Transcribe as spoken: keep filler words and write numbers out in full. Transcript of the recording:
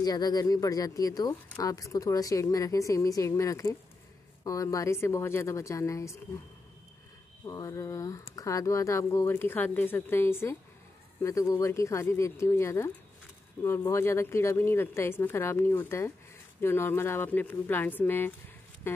ज़्यादा गर्मी पड़ जाती है तो आप इसको थोड़ा शेड में रखें, सेमी शेड में रखें, और बारिश से बहुत ज़्यादा बचाना है इसको। और खाद वाद आप गोबर की खाद दे सकते हैं इसे, मैं तो गोबर की खाद ही देती हूँ ज़्यादा। और बहुत ज़्यादा कीड़ा भी नहीं लगता है इसमें, ख़राब नहीं होता है। जो नॉर्मल आप अपने प्लांट्स में।